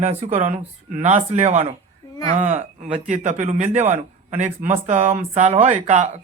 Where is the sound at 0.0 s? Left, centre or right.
Right.